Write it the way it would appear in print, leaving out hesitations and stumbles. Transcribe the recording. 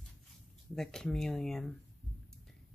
The chameleon.